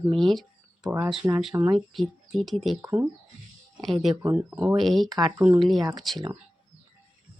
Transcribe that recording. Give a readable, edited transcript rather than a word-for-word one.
মেয়ের পড়াশোনার সময় কীর্তিটি দেখুন, এই দেখুন, ও এই কার্টুনগুলি আঁকছিল।